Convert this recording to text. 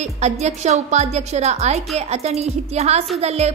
ಅಧ್ಯಕ್ಷ ಉಪಾಧ್ಯಕ್ಷರ ಆಯ್ಕೆ ಅಥಣಿ ಇತಿಹಾಸದಲ್ಲೇ.